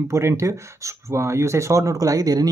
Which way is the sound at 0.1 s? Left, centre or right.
Right.